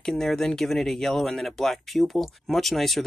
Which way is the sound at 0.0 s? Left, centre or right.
Centre.